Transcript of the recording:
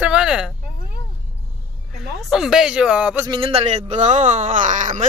Trabalha? Uhum. É nossa. Um beijo, ó, pros meninos da Leblon. Ah,